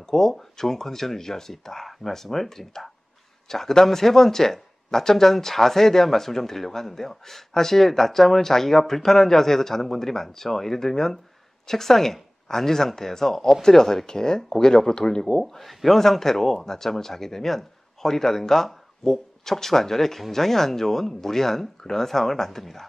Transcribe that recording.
않고 좋은 컨디션을 유지할 수 있다. 이 말씀을 드립니다. 자, 그 다음 세 번째, 낮잠 자는 자세에 대한 말씀을 좀 드리려고 하는데요. 사실 낮잠을 자기가 불편한 자세에서 자는 분들이 많죠. 예를 들면 책상에 앉은 상태에서 엎드려서 이렇게 고개를 옆으로 돌리고 이런 상태로 낮잠을 자게 되면 허리라든가 목, 척추 관절에 굉장히 안 좋은 무리한 그런 상황을 만듭니다.